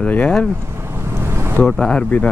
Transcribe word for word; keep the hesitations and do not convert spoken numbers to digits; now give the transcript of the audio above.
यार, तो टायर बिना।